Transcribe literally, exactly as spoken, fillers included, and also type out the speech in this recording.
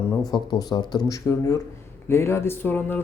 Ufak da olsa arttırmış görünüyor. Leyla dizisi oranları.